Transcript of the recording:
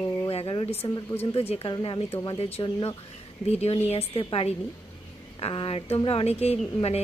11 December পর্যন্ত, যে কারণে আমি তোমাদের জন্য ভিডিও নিয়ে আসতে পারিনি। আর তোমরা অনেকেই মানে